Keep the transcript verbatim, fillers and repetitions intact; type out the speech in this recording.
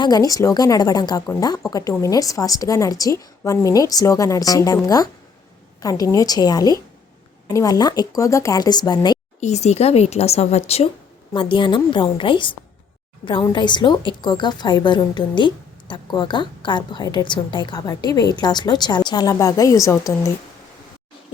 అలాగని స్లోగా నడవడం కాకుండా ఒక టూ మినిట్స్ ఫాస్ట్గా నడిచి వన్ మినిట్ స్లోగా నడిచి ర్యాండమ్గా కంటిన్యూ చేయాలి. దానివల్ల ఎక్కువగా క్యాలరీస్ బర్న్ అయ్యి ఈజీగా వెయిట్ లాస్ అవ్వచ్చు. మధ్యాహ్నం brown rice. Brown రైస్లో ఎక్కువగా ఫైబర్ ఉంటుంది, తక్కువగా కార్బోహైడ్రేట్స్ ఉంటాయి కాబట్టి వెయిట్ లాస్లో చాలా చాలా బాగా యూజ్ అవుతుంది.